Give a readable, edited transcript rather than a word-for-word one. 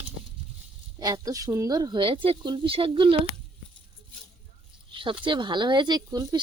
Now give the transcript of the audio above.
এত সুন্দর হয়েছে কুলপি শাকগুলো, সবচেয়ে ভালো হয়েছে কুলপি।